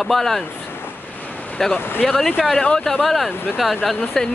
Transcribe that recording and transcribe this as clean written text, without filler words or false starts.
Balance. You go literally out of balance because, as I said,